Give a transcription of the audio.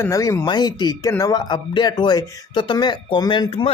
નવી માહિતી કે નવા અપડેટ હોય તો તમે કોમેન્ટમાં.